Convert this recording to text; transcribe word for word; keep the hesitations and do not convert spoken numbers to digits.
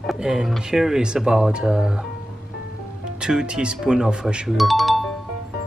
And here is about uh, two teaspoons of uh, sugar.